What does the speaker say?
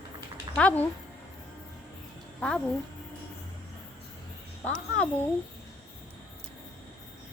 Babu, Babu, Babu.